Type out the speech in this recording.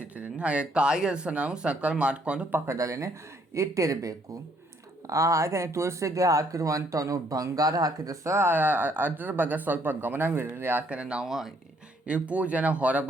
ಇಟ್ಟಿದ್ದೀನಿ. ಹಾಗೆ ಕಾಯಿಯಲ್ಲಿ ಸಹ ನಾವು ಸಂಕಲ್ಪ ಮಾಡಿಕೊಂಡು ಪಕ್ಕದಲ್ಲೇ ಇಟ್ಟಿರಬೇಕು. ಹಾಗೆ ತುಳಸಿಗೆ ಹಾಕಿರುವಂಥ ಬಂಗಾರ ಹಾಕಿದ್ರೆ ಸಹ ಅದ್ರ ಬಗ್ಗೆ ಸ್ವಲ್ಪ ಗಮನವಿರಲಿ. ಯಾಕೆಂದರೆ ನಾವು ಈ ಪೂಜೆನ ಹೊರ.